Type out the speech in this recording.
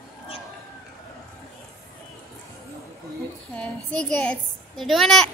Okay, I think they're doing it.